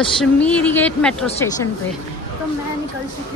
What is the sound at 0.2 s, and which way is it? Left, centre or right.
Speech, centre.